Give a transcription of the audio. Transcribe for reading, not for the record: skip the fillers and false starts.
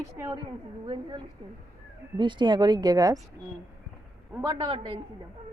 20 টাকা করে গে গাছ। বড্ড বড্ড।